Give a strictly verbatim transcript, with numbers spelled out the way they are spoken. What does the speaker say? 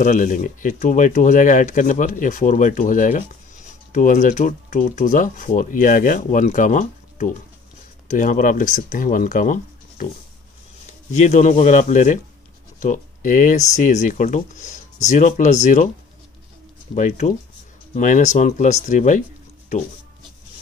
तरह ले लेंगे। ये two by two हो जाएगा ऐड करने पर, ये four by two हो जाएगा। टू वन ज़ा to, to to ज़ा फोर, ये आ गया one comma two. तो यहाँ पर आप लिख सकते हैं one comma two. ये दोनों को अगर आप ले रहे तो A C is equal to zero plus zero by two minus one plus three by two।